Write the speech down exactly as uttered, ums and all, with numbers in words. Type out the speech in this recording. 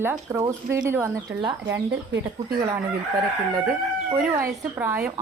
Cross ബ്രീഡിൽ വന്നിട്ടുള്ള രണ്ട് പിടക്കുട്ടികളാണ് വിൽപ്പനയ്ക്കുള്ളത്. ഒരു വയസ്സ് പ്രായം.